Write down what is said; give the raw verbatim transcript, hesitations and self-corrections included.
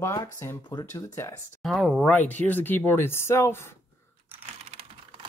Box and put it to the test. All right, here's the keyboard itself.